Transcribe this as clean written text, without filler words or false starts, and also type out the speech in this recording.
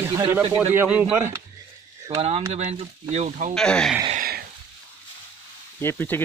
ये मैं पहुंच गया हूँ ऊपर, तो आराम से बहन जो ये उठाओ। ये पीछे की।